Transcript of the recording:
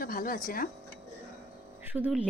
ভালো আছে না? শুধু।